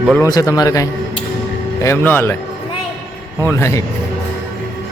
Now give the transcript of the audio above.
બોલવું છે તમારે કાંઈ? એમ ન હાલે. હું નહીં.